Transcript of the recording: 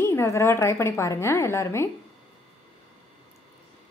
இன்னொரு தடவை ட்ரை பண்ணி பாருங்கள் எல்லாருமே.